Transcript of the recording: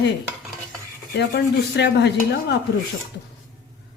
आहे ते आपण दुसऱ्या भाजीला वापरू शकतो.